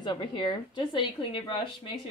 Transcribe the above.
Over here, just so you clean your brush, make sure